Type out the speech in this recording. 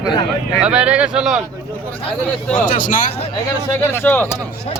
ভাই 1100 লন। 50 না? 1100, 1100।